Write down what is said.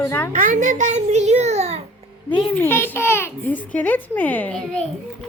Söyler misin? Anne, ben biliyorum. Neymiş? İskelet. İskelet mi? Evet.